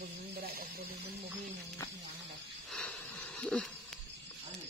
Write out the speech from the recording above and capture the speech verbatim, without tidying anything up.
บ่ได้ดอกเดี๋ยวนี้มันบ่มีหยังหยังดอก